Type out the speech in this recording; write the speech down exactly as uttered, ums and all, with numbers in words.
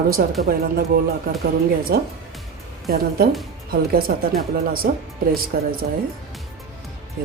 लाडूसारखं पहिल्यांदा गोल आकार करून घ्यायचा. त्यानंतर हलक्याच हाताने आपल्याला असं प्रेस करायचं आहे. हे.